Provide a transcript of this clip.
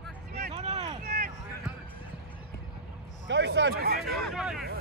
Go, son.